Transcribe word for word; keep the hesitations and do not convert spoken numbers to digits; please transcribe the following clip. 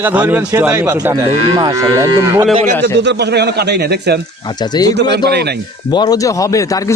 ধরবেন সে যাই একটু টান দেই। মাশাআল্লাহ, একদম বলে বলে আসে। দেখেন যে দুধের পশম এখনো কাটাই নাই, দেখছেন? আচ্ছা আচ্ছা, এইগুলো তো দুধের পশম কাটাই নাই। বড় যে হবে তার কিছু।